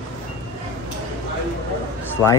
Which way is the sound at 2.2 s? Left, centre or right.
Centre.